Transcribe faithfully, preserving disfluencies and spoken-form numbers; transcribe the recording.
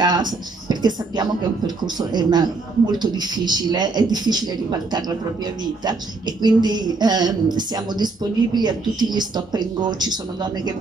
Casa, perché sappiamo che è un percorso è una, molto difficile, è difficile ribaltare la propria vita e quindi ehm, siamo disponibili a tutti gli stop and go. Ci sono donne che